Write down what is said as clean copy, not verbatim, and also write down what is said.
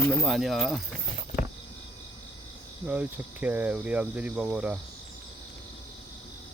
놈 아니야. 어이, 착해. 우리 얌전히 먹어라.